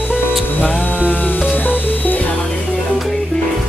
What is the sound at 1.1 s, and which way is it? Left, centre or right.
Music, left.